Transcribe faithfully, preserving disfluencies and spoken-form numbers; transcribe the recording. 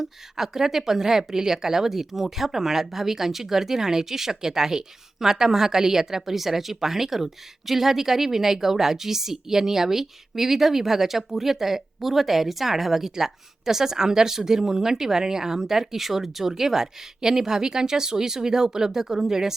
अकरा ते पंधरा एप्रिल या कालावधीत मोठ्या प्रमाणात भाविकांची गर्दी राहण्याची शक्यता आहे. माता महाकाली यात्रा परिसराची पाहणी करून जिल्हाधिकारी विनय गौडा जी सी यांनी यावेळी विविध विभागाच्या पूर्वतयारीचा आढावा घेतला. तसंच आमदार सुधीर मुनगंटीवार आणि आमदार किशोर जोरगेवार यांनी भाविकांच्या सोयीसुविधा उपलब्ध करून देण्यासाठी.